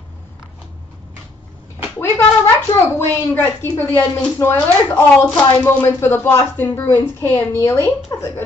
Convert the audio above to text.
We've got a retro of Wayne Gretzky for the Edmonton Oilers. All-time moments for the Boston Bruins, Cam Neely. That's a good